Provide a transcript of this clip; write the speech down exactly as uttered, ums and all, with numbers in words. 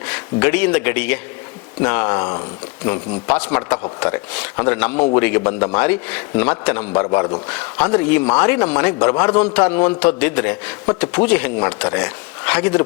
ಗಡಿಯಿಂದ ಗಡಿಗೆ ಪಾಸ್ ಮಾಡ್ತಾ ಹೋಗ್ತಾರೆ. ಅಂದರೆ ನಮ್ಮ ಊರಿಗೆ ಬಂದ ಮಾರಿ ಮತ್ತೆ ನಮ್ಗೆ ಬರಬಾರ್ದು. ಅಂದರೆ ಈ ಮಾರಿ ನಮ್ಮ ಮನೆಗೆ ಬರಬಾರ್ದು ಅಂತ ಅನ್ನುವಂಥದ್ದಿದ್ರೆ ಮತ್ತೆ ಪೂಜೆ ಹೆಂಗೆ ಮಾಡ್ತಾರೆ? ಹಾಗಿದ್ರೆ.